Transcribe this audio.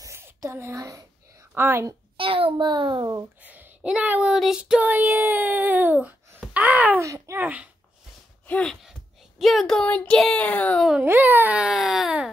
I'm Elmo, and I will destroy you! Ah! You're going down! Ah!